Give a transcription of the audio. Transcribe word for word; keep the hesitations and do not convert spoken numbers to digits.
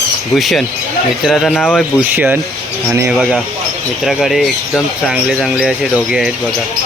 भूषण. मित्राचं नाव आहे भूषण. आणि बघा, मित्राकडे एकदम चांगले चांगले असे डोगे आहेत बघा.